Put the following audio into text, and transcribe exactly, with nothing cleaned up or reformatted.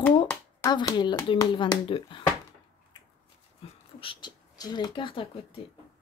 Avril deux mille vingt-deux. Faut que je tire les cartes à côté.